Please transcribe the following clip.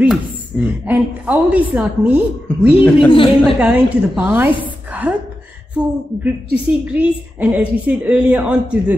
Grease. And oldies like me, we remember going to the Bioscope to see Grease, and as we said earlier on, to the